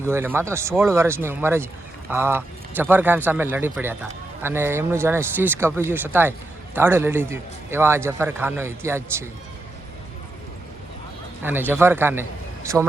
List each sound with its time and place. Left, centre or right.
0.0 s a man's voice: centre
11.4 s a man's voice: centre